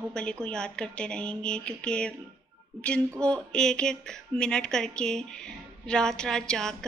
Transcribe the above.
बाहुबली को याद करते रहेंगे, क्योंकि जिनको एक एक मिनट करके रात रात जाग।